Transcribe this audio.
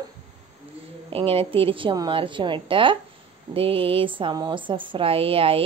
ഇങ്ങനെ തിരിച്ചും മറിച്ചും ഇട്ട് ദേ സമോസ ഫ്രൈ ആയി.